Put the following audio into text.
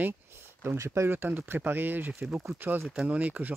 Donc j'ai pas eu le temps de préparer, j'ai fait beaucoup de choses étant donné que je